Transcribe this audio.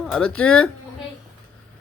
알았지? 오케이.